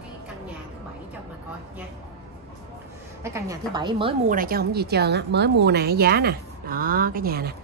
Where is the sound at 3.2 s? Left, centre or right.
Centre.